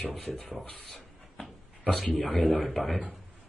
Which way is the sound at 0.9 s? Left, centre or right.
Centre.